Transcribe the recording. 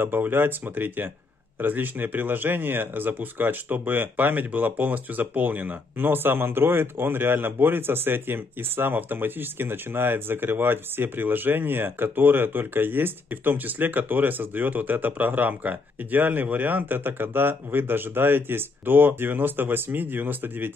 Добавлять, смотрите, различные приложения запускать, чтобы память была полностью заполнена. Но сам Android, он реально борется с этим и сам автоматически начинает закрывать все приложения, которые только есть, и в том числе, которые создает вот эта программка. Идеальный вариант — это когда вы дожидаетесь до 98-99.